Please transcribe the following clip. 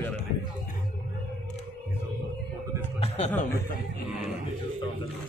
గారండి. ఫోటో తీసుకొచ్చాను. చూస్తూ ఉంటాను.